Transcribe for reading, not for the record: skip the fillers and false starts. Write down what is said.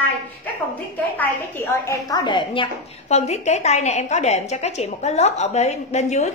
Cái phần thiết kế tay các chị ơi em có đệm nha. Phần thiết kế tay này em có đệm cho các chị một cái lớp ở bên dưới.